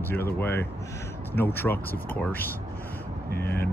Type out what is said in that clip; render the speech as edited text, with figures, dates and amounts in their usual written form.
The other way. No trucks, of course. And